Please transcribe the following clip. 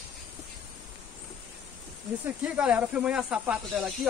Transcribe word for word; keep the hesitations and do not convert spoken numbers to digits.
Isso aqui, galera, eu filmei a sapata dela aqui, ó.